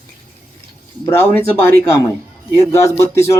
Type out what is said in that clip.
ब्राउनीचं भारी काम आहे. एक घास 32 वेळा.